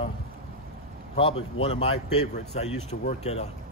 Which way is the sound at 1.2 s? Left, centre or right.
Centre.